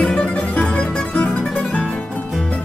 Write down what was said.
(no speech)